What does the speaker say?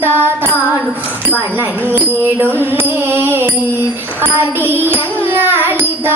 താണു വണങ്ങിടുന്നേ. അടിയങ്ങളിതാ.